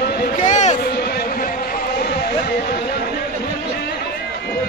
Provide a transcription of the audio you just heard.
Kes.